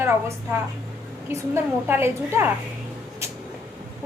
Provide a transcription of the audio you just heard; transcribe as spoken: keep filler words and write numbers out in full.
অবস্থা, কি সুন্দর মোটা লেজুটা।